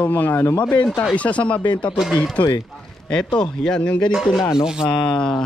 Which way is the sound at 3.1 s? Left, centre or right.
Centre.